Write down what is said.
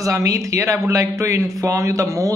Amit here. I would like to inform you the most